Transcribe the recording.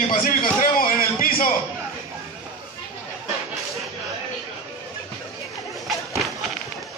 Pacífico Extremo en el piso.